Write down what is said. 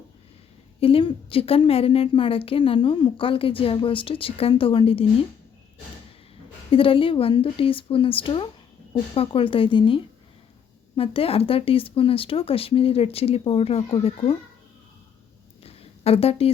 ಇಲ್ಲಿ chicken marinate ಮಾಡೋಕ್ಕೆ ನಾನು 3/4 ಕೆಜಿ ಆಗುವಷ್ಟು ಚಿಕನ್ ತೊಗೊಂಡಿದ್ದೀನಿ. ಇದರಲ್ಲಿ 1 ಟೀ ಸ್ಪೂನಷ್ಟು ಉಪ್ಪು ಹಾಕ್ಕೊಳ್ತಾ ಇದ್ದೀನಿ. ಮತ್ತು ಅರ್ಧ ಟೀ ಸ್ಪೂನಷ್ಟು ಕಾಶ್ಮೀರಿ red chilli powder ಹಾಕ್ಕೋಬೇಕು. ಅರ್ಧ ಟೀ.